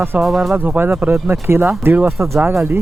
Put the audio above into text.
12:15ला झोपायचा प्रयत्न केला, 1:30 वाजता जाग आली.